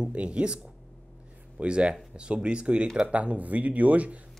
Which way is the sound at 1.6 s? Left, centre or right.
Right.